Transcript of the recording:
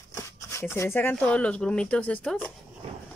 Que se deshagan todos los grumitos estos.